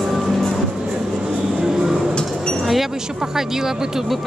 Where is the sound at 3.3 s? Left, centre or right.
Centre.